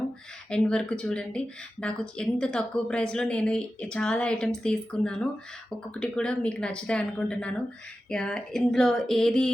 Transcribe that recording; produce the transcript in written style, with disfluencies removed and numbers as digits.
End వరకు చూడండి. నాకు ఎంత తక్కువ ప్రైస్లో నేను చాలా ఐటమ్స్ తీసుకున్నాను. ఒక్కొక్కటి కూడా మీకు నచ్చుతాయి అనుకుంటున్నాను. ఇందులో ఏది